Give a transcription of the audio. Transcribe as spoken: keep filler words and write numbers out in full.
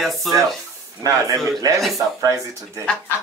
Myself. Now let me let me surprise you today.